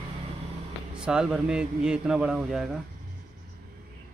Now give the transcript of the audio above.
साल भर में ये इतना बड़ा हो जाएगा।